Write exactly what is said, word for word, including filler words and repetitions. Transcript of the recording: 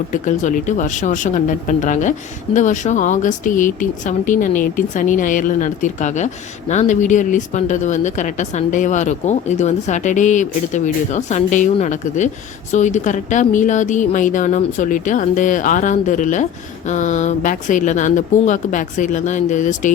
மொட்டுக்கள் சொல்லிட்டு வருஷம் வருஷம் கண்டக்ட் பண்ணுறாங்க. இந்த வருஷம் August eighteen seventeen and eighteen சனி ஞாயிறில் நடத்தியிருக்காங்க. நான் அந்த வீடியோ ரிலீஸ் பண்ணுறது வந்து கரெக்டாக சண்டேவாக இருக்கும். இது வந்து சாட்டர்டே எடுத்த வீடியோ தான், சண்டேயும் நடக்குது. ஸோ இது கரெக்டாக மீலாதி மைதானம் சொல்லிட்டு அந்த ஆறாம் தெருவில் பேக் சைடில் தான், அந்த பூங்காக்கு பேக் சைடில் தான் இந்த இது ஸ்டேஜ்.